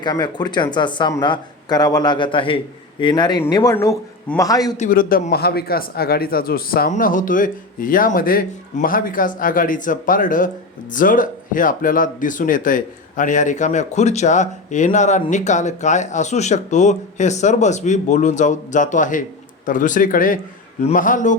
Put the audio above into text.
रिकाम्या खुर्च्यांचा सामना करावा लागत आहे. येणारी निवडणूक महायुतीविरुद्ध महाविकास आघाडीचा जो सामना होतोय, यामध्ये महाविकास आघाडीचं पारडं जड हे आपल्याला दिसून येत आहे आणि या रिकाम्या खुर्च्या येणारा निकाल काय असू शकतो हे सर्वस्वी बोलून जातो आहे. तर दुसरीकडे महालोक.